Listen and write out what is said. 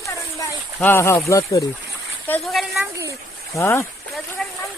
হ্যাঁ হ্যাঁ, ব্লগ করি। ফেসবুকের নাম কি? হ্যাঁ। ফেসবুকের নাম?